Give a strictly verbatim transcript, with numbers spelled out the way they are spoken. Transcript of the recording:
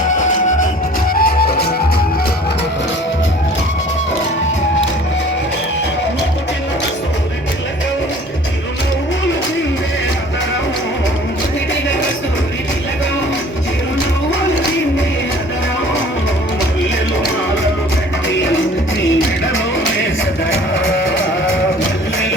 మల్లెలు మాలలు కట్టి నీ మెడలో వేసెదరా. మల్లెలు.